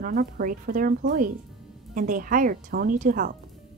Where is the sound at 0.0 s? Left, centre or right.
Right.